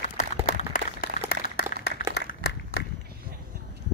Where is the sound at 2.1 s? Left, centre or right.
Left.